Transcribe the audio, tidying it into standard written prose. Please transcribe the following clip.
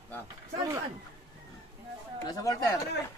Saan, saan? Nasa Walter.